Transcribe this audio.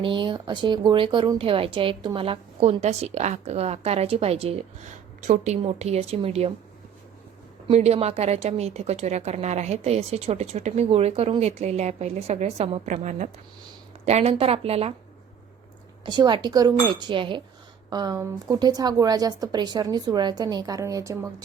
आणि असे गोळे करून ठेवायचे आहेत. तुम्हाला कोणत्या आकाराची पाहिजे, छोटी मोठी अशी मीडियम मीडियम आकाराच्या मी इथे कचोऱ्या करणार आहे. तर असे छोटे छोटे मी गोळे करून घेतलेले आहे पहिले सगळे समप्रमाणात. त्यानंतर आपल्याला अशी वाटी करून घ्यायची आहे. कुठेच हा गोळा जास्त प्रेशरने चुळायचा नाही, कारण याचे मग.